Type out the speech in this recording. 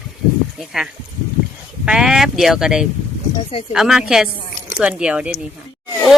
นี่ค่ะ แป๊บเดียวก็ได้ เอามาแค่ส่วนเดียวเดี๋ยวนี้ค่ะ โอ